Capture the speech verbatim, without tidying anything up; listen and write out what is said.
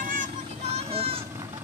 Oh.